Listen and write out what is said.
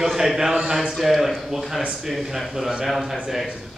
Okay, Valentine's Day, like what kind of spin can I put on Valentine's Day? 'Cause